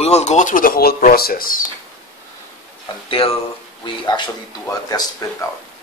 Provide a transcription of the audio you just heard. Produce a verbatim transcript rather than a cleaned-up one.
We will go through the whole process until we actually do a test printout.